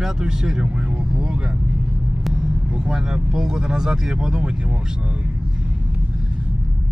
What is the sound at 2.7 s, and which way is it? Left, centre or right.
Speech, centre.